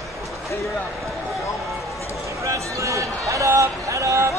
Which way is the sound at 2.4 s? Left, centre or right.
Right.